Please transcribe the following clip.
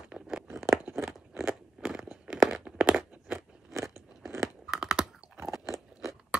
(no speech)